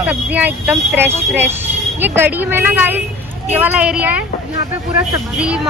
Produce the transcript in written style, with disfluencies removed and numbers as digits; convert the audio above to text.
सब्जियां एकदम fresh fresh. ये गढ़ी में ना गाइस ये वाला एरिया है, यहाँ पे पूरा सब्जी।